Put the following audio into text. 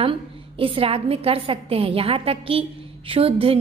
हम इस राग में कर सकते हैं। यहाँ तक कि शुद्ध,